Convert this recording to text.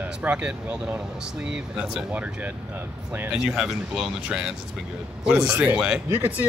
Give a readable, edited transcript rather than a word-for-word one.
Sprocket, welded on a little sleeve, and a little water jet flange. And you haven't blown the trans. It's been good. What does this thing weigh? You could see.